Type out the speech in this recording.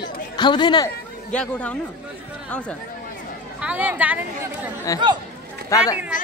आउँदैन ग्याको उठाउनु? आउँछ। आउँदैन, जाँदैन। ए।